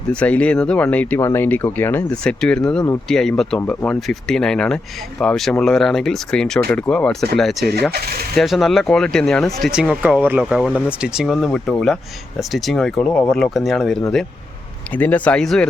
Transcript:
ഇത് സെയിൽ ചെയ്യുന്നത് 180, 190-ക്കൊക്കെയാണ്. ഇത് സെറ്റ് വരുന്നത് 159, 159 ആണ്. അപ്പോൾ ആവശ്യമുള്ളവരാണെങ്കിൽ സ്ക്രീൻഷോട്ട് എടുക്കുക, വാട്സപ്പിൽ അയച്ചു തരിക. അത്യാവശ്യം നല്ല ക്വാളിറ്റി തന്നെയാണ്. സ്റ്റിച്ചിങ് ഒക്കെ ഓവർലോക്ക്, അതുകൊണ്ടൊന്നും സ്റ്റിച്ചിങ് ഒന്നും വിട്ടുപോകില്ല. സ്റ്റിച്ചിങ് ആയിക്കോളൂ, ഓവർലോക്ക് തന്നെയാണ് വരുന്നത്. ഇതിന്റെ സൈസ് വരുന്നത്.